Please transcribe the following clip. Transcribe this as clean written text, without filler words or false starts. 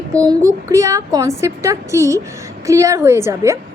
পঙ্গুক্রিয়া কনসেপ্টটা কি ক্লিয়ার হয়ে যাবে।